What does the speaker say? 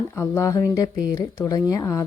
അള്ളാഹുവിന്റെ പേര് തുടങ്ങിയ.